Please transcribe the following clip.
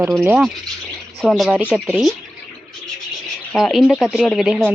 வரும் இல்லையா? ஸோ அந்த வரி கத்திரி, இந்த கத்திரியோட விதைகளை வந்து.